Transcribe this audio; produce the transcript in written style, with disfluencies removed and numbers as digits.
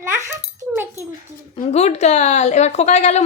Good girl. এবার খোকায় গেল।